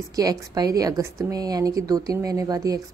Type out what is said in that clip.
इसकी एक्सपायरी अगस्त में, यानी कि 2-3 महीने बाद ही।